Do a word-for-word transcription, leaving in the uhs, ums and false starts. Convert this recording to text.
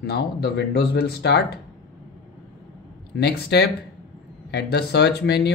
Now the Windows will start. Next step, at the search menu,